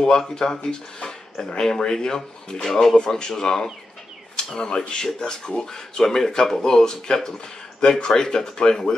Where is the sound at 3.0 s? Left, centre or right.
Left.